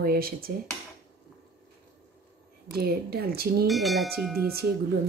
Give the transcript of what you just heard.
হয়ে এসেছে। যে ডালচিনি এলাচি দিয়েছি এগুলো আমি।